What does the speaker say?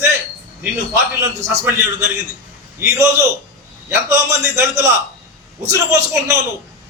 నిన్ను పార్టీలో నుంచి సస్పెండ్ చేయడం జరిగింది. ఈరోజు ఎంతో మంది దళితుల ఉసురు పోసుకుంటున్నావు నువ్వు.